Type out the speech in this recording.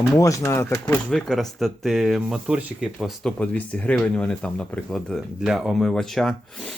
Можна також використати моторчики по 100, по 200 гривень, вони там, наприклад, для омивача.